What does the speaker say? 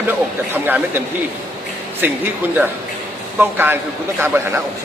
หน้าอกจะทำงานไม่เต็มที่ สิ่งที่คุณจะ ต้องการคือคุณต้องการบริหารหน้าอก